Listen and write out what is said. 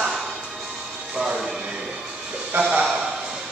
Sorry, man.